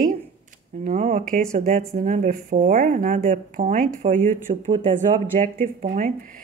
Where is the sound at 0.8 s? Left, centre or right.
Right.